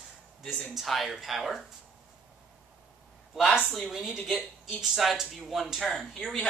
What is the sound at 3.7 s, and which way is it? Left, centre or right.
Speech, centre.